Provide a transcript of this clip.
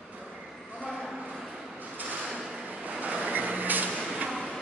One more time.